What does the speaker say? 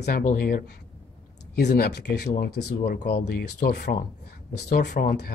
Example here, here's an application launch. This is what we call the storefront. The storefront.